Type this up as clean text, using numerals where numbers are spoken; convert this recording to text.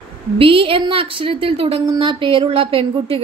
B എന്ന അക്ഷരത്തിൽ തുടങ്ങുന്ന പേരുള്ള പെൺകുട്ടികൾ.